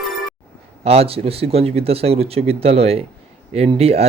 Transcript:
আজ রসিকগঞ্জ বিদ্যাসাগর উচ্চ বিদ্যালয়ে এনডিআরএফ।